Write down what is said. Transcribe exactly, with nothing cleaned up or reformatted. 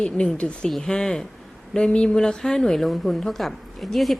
หนึ่งจุดสี่ห้า โดยมีมูลค่าหน่วยลงทุนเท่ากับ